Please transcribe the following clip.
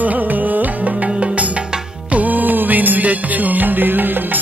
പൂവിന്റെ ചുണ്ടിൽ.